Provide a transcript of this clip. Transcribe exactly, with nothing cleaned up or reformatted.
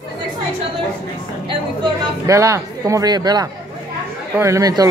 Next to each other, and we put them out. Bella, come over here, Bella. Come on, let me tell.